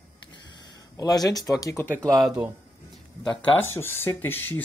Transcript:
Olá, gente, estou aqui com o teclado da Casio CTX.